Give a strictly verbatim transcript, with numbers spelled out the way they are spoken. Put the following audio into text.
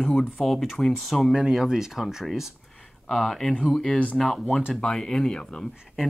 Who would fall between so many of these countries, uh, and who is not wanted by any of them, and